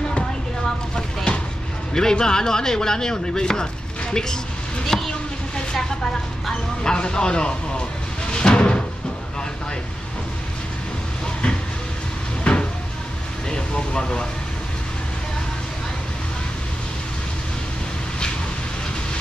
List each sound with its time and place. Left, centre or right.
0.9 s a sound: left
2.0 s speech: centre
4.8 s a sound: centre
6.8 s speech: left
8.3 s music: left
12.5 s cupboard open or close: left
13.5 s speech: left